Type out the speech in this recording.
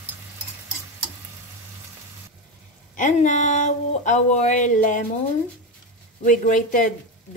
And now our lemon, we grated.